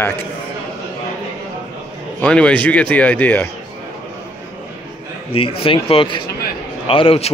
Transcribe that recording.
Well, anyways, you get the idea. The ThinkBook Auto